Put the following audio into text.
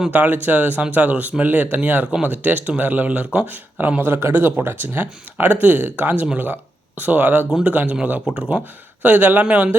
தாளித்து அதை சமைச்சா அது ஒரு ஸ்மெல்லே தனியாக இருக்கும், அது டேஸ்ட்டும் வேறு லெவலில் இருக்கும். அதனால் முதல்ல கடுகை போட்டாச்சுங்க. அடுத்து காஞ்ச மிளகா, ஸோ அதாவது குண்டு காஞ்ச மிளகா போட்டிருக்கோம். ஸோ இது எல்லாமே வந்து.